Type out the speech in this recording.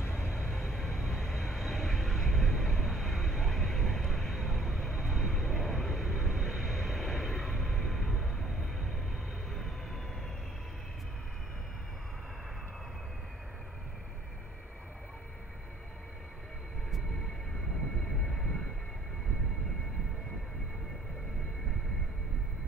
(no speech)